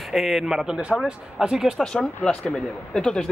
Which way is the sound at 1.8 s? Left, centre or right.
Centre.